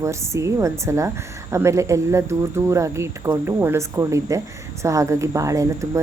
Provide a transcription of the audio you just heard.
ಒರೆಸಿ ಒಂದ್ಸಲ ಆಮೇಲೆ ಎಲ್ಲ ದೂರ ದೂರಾಗಿ ಇಟ್ಕೊಂಡು ಒಣಗಿಸ್ಕೊಂಡಿದ್ದೆ. ಸೊ ಹಾಗಾಗಿ ಬಾಳೆ ಎಲ್ಲ ತುಂಬ.